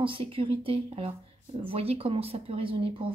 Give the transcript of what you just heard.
En sécurité. Alors, voyez comment ça peut résonner pour